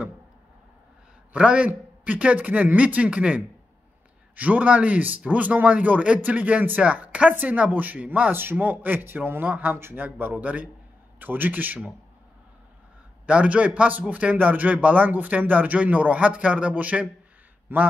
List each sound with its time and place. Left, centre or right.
1.3 s speech: right
8.3 s speech: right
9.5 s speech: right
13.3 s speech: right
17.7 s a man's voice: right